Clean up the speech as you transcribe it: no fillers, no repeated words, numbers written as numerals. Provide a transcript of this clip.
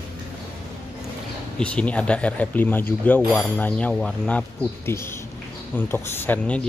Di sini ada RF5 juga, warnanya warna putih. Untuk sennya dia